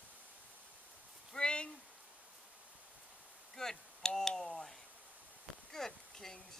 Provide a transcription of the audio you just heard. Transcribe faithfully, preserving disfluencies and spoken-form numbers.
Bring. Good boy. Good Kings.